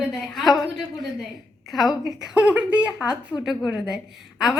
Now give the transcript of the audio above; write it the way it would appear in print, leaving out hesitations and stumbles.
দেয়, হাত ফুটো করে দেয়। কাউকে কামড় দিয়ে হাত ফুটো করে দেয়। আবার।